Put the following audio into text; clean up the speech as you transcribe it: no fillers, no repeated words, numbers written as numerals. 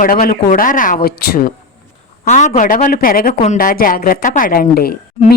గొడవలు కూడా రావచ్చు. ఆ గొడవలు పెరగకుండా జాగ్రత్త పడండి.